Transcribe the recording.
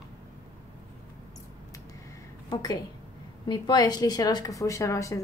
אוקיי, מפה יש לי 3 כפול 3, שזה